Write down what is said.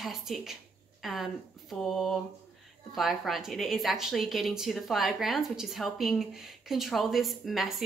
Fantastic for the fire front. It is actually getting to the firegrounds, which is helping control this massive.